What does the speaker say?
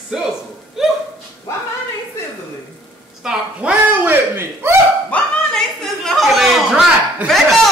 Sizzle. Why mine ain't sizzling? Stop playing with me. Why mine ain't sizzling? Hold It ain't dry. Back up.